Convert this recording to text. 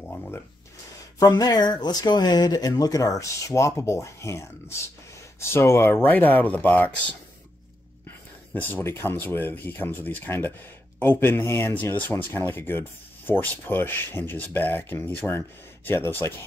Along with it. From there, let's go ahead and look at our swappable hands. So right out of the box, this is what he comes with. He comes with these kind of open hands. You know, this one's kind of like a good force push, hinges back, and he's got those like